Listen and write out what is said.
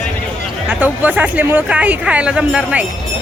आता उपवास असल्यामुळं काही खायला जमणार नाही.